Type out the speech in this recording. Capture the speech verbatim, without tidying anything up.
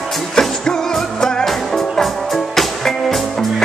This good thing.